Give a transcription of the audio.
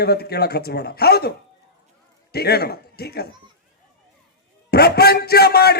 ಅಂತ ಕೇಳಕ್ ಹಚ್ಚಬೇಡ. ಹೌದು, ಏನು? ಠೀಕ್ ಅದ. ಪ್ರಪಂಚ ಮಾಡಿ.